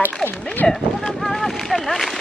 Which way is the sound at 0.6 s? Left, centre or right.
Centre.